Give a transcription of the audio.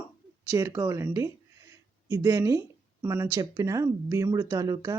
చేరుకోవాలండి. ఇదేని మనం చెప్పిన భీముడు తాలూకా.